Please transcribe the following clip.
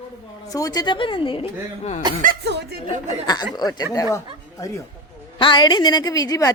സൂചിട്ടപ്പൻ എന്തേടി? സൂചിട്ടപ്പൻ. അരിയോ? ആ എടി, നിനക്ക് വിജി.